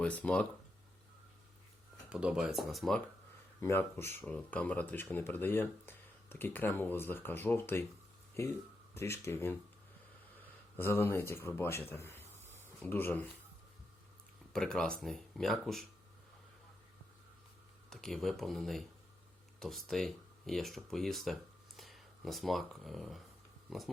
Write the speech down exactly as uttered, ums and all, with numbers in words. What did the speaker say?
Смак. Подобається на смак. М'якуш, камера трішки не передає. Такий кремово злегка жовтий і трішки він зеленить, як ви бачите. Дуже прекрасний м'якуш. Такий виповнений, товстий, є що поїсти. На смак, на смак.